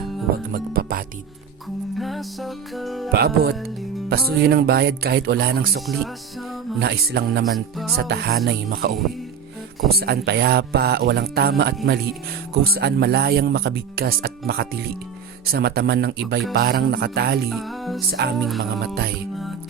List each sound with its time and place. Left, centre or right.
0.5 s speech: right
2.0 s music: centre
3.1 s speech: right
7.5 s music: centre
7.9 s speech: right
10.0 s speech: right
17.5 s music: centre
18.1 s speech: right
18.4 s music: centre